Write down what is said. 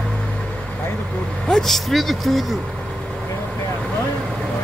Caindo tudo. Vai destruindo tudo.